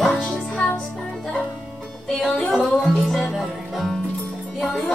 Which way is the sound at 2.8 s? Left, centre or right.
Centre.